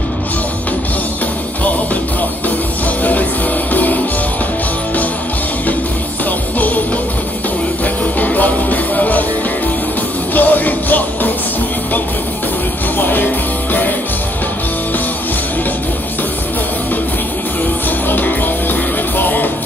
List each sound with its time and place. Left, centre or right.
3.0 s music: left
7.8 s music: left
10.3 s music: left
12.9 s music: left
17.8 s music: left